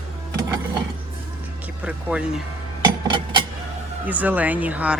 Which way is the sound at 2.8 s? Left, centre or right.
Centre.